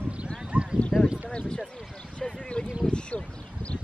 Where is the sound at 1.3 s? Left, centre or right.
Left.